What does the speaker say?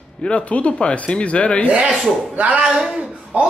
Vira tudo, pai. Sem miséria aí. É, senhor. Lá, ó.